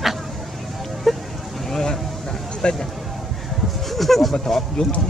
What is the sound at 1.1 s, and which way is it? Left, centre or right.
Vehicle, centre.